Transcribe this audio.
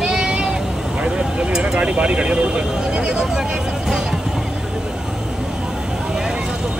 भाई थोड़ा जल्दी देना, गाड़ी बाहर ही खड़ी है रोड पर।